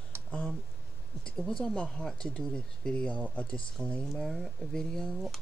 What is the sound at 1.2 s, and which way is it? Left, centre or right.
Speech, centre.